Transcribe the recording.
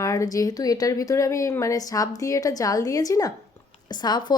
আর যেহেতু এটার ভিতরে আমি মানে সাপ দিয়ে এটা জাল দিয়েছি না, সাফ।